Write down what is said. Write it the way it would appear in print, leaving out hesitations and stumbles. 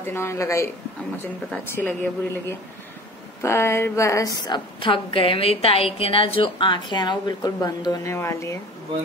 इन्होंने लगाई, अब मुझे नहीं पता अच्छी लगी है बुरी लगी है, पर बस अब थक गए। मेरी ताई की ना जो आंखें हैं ना वो बिल्कुल बंद होने वाली है।